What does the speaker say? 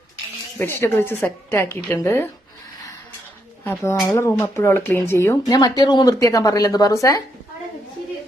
ബെഡ്ഷീറ്റൊക്കെ വെച്ച് സെറ്റ് ആക്കിയിട്ടുണ്ട്. അപ്പോൾ അവളെ റൂം എപ്പോഴും അവള് ക്ലീൻ ചെയ്യും. ഞാൻ മറ്റേ റൂം വൃത്തിയാക്കാൻ പറഞ്ഞില്ല, എന്ത് പറൂസേ?